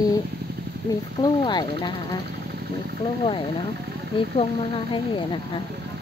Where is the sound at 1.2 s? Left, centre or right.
Centre.